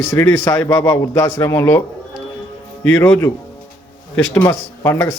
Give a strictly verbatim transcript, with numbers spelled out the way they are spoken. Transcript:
షిరిడి సాయిబాబా వృద్ధాశ్రమంలో ఈరోజు క్రిస్మస్ పండగ.